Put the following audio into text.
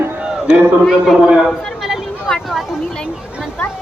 जे तुमच्या समोर या. सर, मला लिंक पाठवा तुम्ही लिंक नंतर.